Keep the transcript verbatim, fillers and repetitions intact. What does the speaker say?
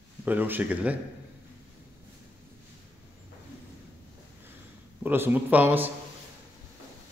Böyle bu şekilde. Burası mutfağımız.